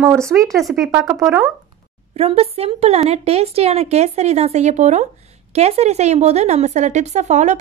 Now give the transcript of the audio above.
நம்ம ஒரு sweet recipe பார்க்க போகிறோம். ரொம்ப சிம்பிளான டேஸ்டியான கேசரி தான் செய்ய போகிறோம். கேசரி செய்யும்போது நம்ம சில டிப்ஸை ஃபாலோ.